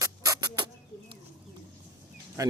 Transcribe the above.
อัน